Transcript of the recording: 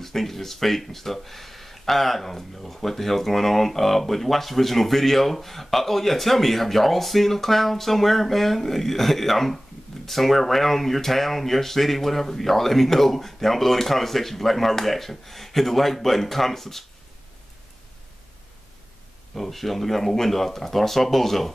Think it's just fake and stuff. I don't know what the hell's going on. But watch the original video. Oh yeah, tell me, have y'all seen a clown somewhere, man? I'm somewhere around your town, your city, whatever. Y'all let me know down below in the comment section if you like my reaction. Hit the like button, comment, subscribe. Oh shit, I'm looking out my window. I thought I saw Bozo.